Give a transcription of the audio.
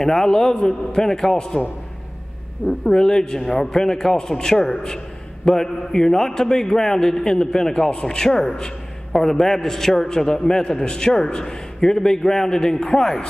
And I love the Pentecostal religion or Pentecostal church, but you're not to be grounded in the Pentecostal church or the Baptist church or the Methodist church. You're to be grounded in Christ.